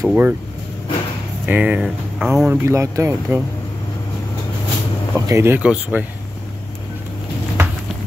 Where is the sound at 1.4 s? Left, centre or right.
Centre.